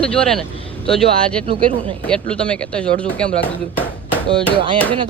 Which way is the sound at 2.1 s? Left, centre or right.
Centre.